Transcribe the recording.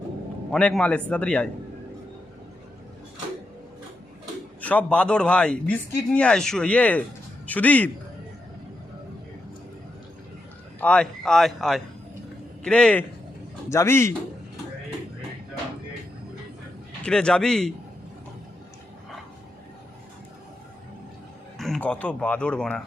অনেক মাল এসছে, তাড়াতাড়ি আয়। সব বাদর ভাই, বিস্কিট নিয়ে আয়। ইয়ে সুদীপ, আয় আয় আয়। কিরে যাবি? কিরে যাবি? কত বাদর বানা।